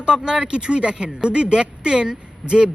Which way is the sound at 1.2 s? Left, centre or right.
Right.